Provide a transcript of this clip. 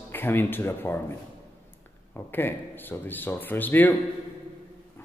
Come into the apartment. Okay, so this is our first view.